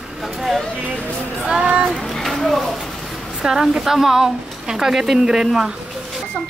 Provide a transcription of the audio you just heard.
Sekarang kita mau kagetin grandma.